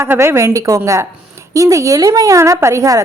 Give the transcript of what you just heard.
வேண்டிக்கோங்க. இந்த எளிமையான பரிகாரத்தை.